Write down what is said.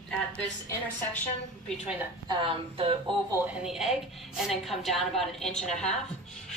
At this intersection between the oval and the egg, and then come down about 1.5 inches.